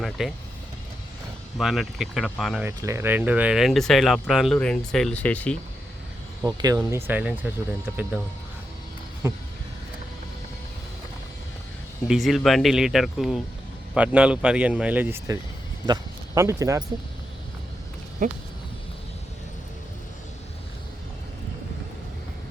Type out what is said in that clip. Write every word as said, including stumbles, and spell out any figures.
బానటే బానట్కి ఎక్కడ పాన పెట్టలే. రెండు రెండు సైడ్లు అప్రాన్లు, రెండు సైడ్లు చేసి ఓకే ఉంది. సైలెన్సర్ చూడు ఎంత పెద్దగా ఉంది. డీజిల్ బండి లీటర్కు పద్నాలుగు పదిహేను మైలేజ్ ఇస్తుంది. దా పంపించిన ఆర్సీ.